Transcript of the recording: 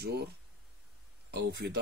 أو في.